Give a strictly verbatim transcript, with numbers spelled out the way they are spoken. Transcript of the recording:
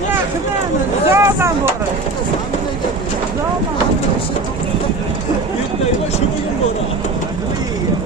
Uzoqdan boradi. Uzoqdan. Ertaga shu bugun boradi.